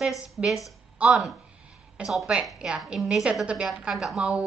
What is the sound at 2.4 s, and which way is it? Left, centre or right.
Speech, centre.